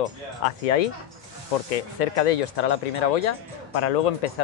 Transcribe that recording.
Hacia ahí, porque cerca de ello estará la primera boya, para luego empezar.